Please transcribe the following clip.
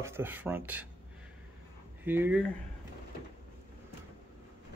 Off the front here.